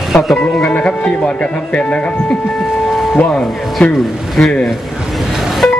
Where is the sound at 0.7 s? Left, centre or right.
Left.